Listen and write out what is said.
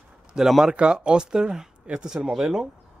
De la marca Oster. Este es el modelo.